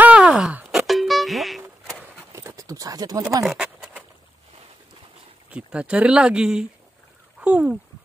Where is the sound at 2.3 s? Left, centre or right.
Right.